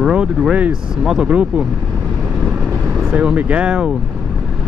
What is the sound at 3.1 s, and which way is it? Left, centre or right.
Speech, centre.